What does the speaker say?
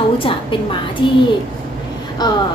จะเป็นหมาที่